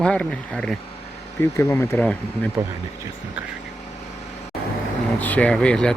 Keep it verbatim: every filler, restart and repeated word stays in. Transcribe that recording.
Гарне, гарне. Пів кілометра непогане, чесно кажучи. От ще вигляд.